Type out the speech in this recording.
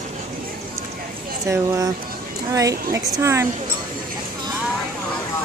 So, all right, next time.